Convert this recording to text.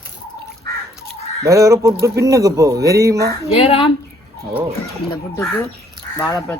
வேற ஒரு புட்டு பின்னுக்கு போகுது தெரியுமா? ஜெயராம். ஓ. இந்த புட்டுக்கு வாழைப்பழ.